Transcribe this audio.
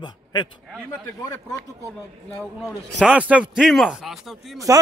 Eto. Imate gore protokol na Sastav tima. Sastav tima.